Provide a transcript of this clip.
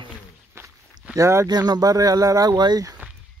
Ya alguien nos va a regalar agua ahí.